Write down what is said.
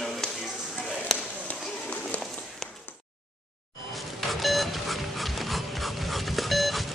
Know that Jesus is there.